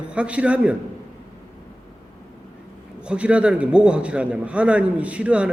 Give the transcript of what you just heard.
확실하면, 확실하다는 게 뭐가 확실하냐면 하나님이 싫어하는.